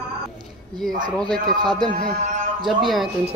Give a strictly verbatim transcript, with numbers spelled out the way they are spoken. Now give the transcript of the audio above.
ये इस रोज़े के खादिम हैं, जब भी आएँ तो इनसे।